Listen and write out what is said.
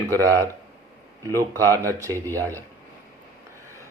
என்கிறார் லூக்கா நற்செய்தியாளர்.